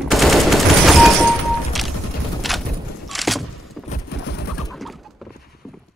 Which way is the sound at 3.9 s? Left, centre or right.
Left.